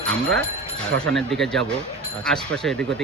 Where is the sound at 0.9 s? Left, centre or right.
Right.